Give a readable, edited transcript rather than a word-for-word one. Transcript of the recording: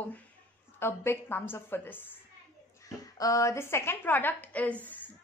A big thumbs up for this. The second product is